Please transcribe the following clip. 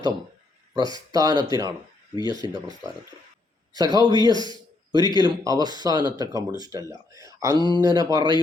പ്രസ്ഥാനത്തിനാണ്, VSന്റെ പ്രസ്ഥാനത്തിന്. സഖാവ് VS ഒരിക്കലും അവസാനത്തെ കമ്മ്യൂണിസ്റ്റ് അല്ല. അങ്ങനെ.